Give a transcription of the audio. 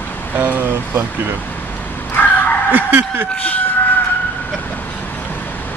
Oh, fuck it up.